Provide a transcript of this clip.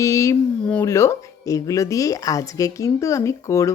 মূলো, এগুলো দিয়েই আজকে কিন্তু আমি করব।